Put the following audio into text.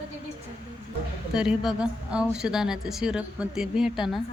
तर हे बघा, औषध आणायचं सिरप, पण ते भेटाना.